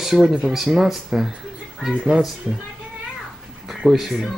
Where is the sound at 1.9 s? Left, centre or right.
Centre.